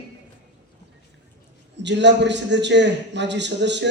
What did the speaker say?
जिल्हा परिषदेचे माजी सदस्य.